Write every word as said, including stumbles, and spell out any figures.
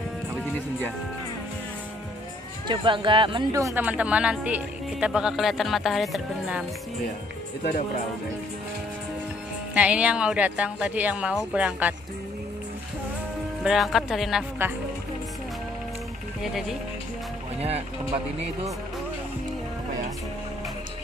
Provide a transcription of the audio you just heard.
Habis ini senja. Coba nggak mendung teman-teman, nanti kita bakal kelihatan matahari terbenam. Oh iya, itu ada perahu guys. Nah ini yang mau datang tadi, yang mau berangkat. Berangkat cari nafkah. Ya jadi. Pokoknya tempat ini itu apa ya?